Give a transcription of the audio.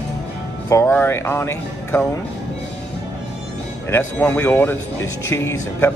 Ferrari Ani cone. And that's the one we ordered. It's cheese and pepper.